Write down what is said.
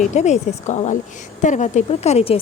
వేసేసుకోవాలి. తర్వాత ఇప్పుడు కర్రీ.